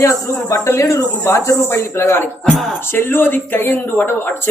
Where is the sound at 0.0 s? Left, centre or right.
Left.